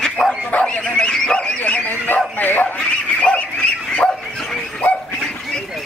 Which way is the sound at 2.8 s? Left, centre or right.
Left.